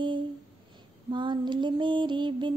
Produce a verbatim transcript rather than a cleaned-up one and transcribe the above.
मान ले मेरी।